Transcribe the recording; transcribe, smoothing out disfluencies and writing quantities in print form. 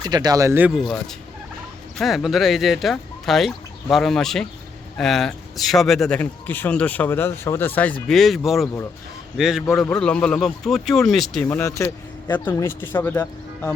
এটা ডালায় লেবু আছে। হ্যাঁ বন্ধুরা, এই যে এটা থাই 12 মাসে সবেদা, দেখেন কি সুন্দর সবেদা। সবেদার সাইজ বেশ বড় বড়, বেশ বড় বড়, লম্বা লম্বা, প্রচুর মিষ্টি। মনে হচ্ছে এত মিষ্টি সবেদা।